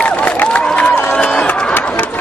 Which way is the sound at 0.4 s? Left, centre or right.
Left.